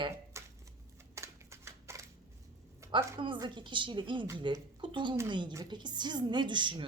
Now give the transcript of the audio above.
Aklınızdaki kişiyle ilgili, bu durumla ilgili peki siz ne düşünüyorsunuz?